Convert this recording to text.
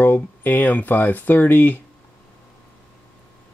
AM 530.